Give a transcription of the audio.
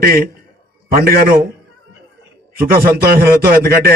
పండుగను సుఖ సంతోషాలతో, ఎందుకంటే.